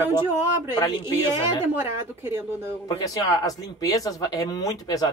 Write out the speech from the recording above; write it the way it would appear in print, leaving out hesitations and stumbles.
Mão de obra, pra limpeza, e é né? demorado, querendo ou não. Porque assim, ó, as limpezas é muito pesado.